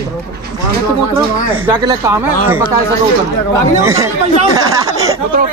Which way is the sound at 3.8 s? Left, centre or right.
Centre.